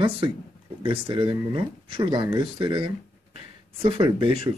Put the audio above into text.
Nasıl gösterelim bunu? Şuradan gösterelim. 0500.